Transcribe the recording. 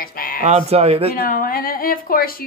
I'll tell you. You know, and of course,